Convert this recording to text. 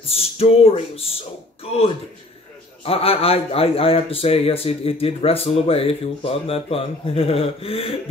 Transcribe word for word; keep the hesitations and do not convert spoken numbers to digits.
The story was so good. I, I, I, I have to say, yes, it, it did wrestle away, if you'll pardon that pun.